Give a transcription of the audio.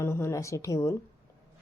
होऊन असे ठेवून.